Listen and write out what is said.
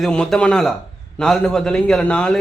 இது மொத்தமாக நாலா? நாலுன்னு பார்த்தாலும் இங்கே 4.